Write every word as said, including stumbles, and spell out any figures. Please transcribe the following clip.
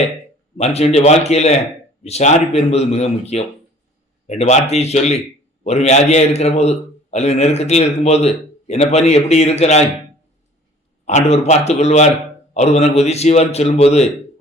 மனுஷனுடைய வாழ்க்கையில விசாரிப்பு என்பது மிக முக்கியம். ரெண்டு வார்த்தையை சொல்லி, ஒரு வியாதியாக இருக்கிற போது அல்லது நெருக்கத்தில் இருக்கும்போது, என்னப்பா நீ எப்படி இருக்கிறாய், ஆண்டவர் பார்த்து கொள்வார், அவர் உனக்கு உதவி செய்வார்னு சொல்லும்போது.